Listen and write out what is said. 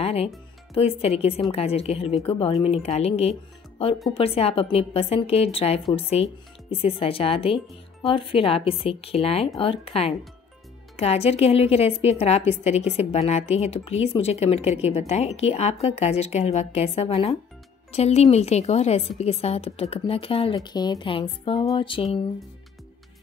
हैं। तो इस तरीके से हम गाजर के हलवे को बाउल में निकालेंगे और ऊपर से आप अपने पसंद के ड्राई फ्रूट से इसे सजा दें और फिर आप इसे खिलाएं और खाएं। गाजर के हलवे की रेसिपी अगर आप इस तरीके से बनाते हैं तो प्लीज़ मुझे कमेंट करके बताएं कि आपका गाजर का हलवा कैसा बना। जल्दी मिलते हैं एक और रेसिपी के साथ, तब तक अपना ख्याल रखें। Thanks for watching.